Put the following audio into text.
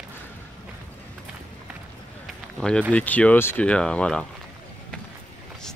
Alors, il y a des kiosques, il y a, voilà.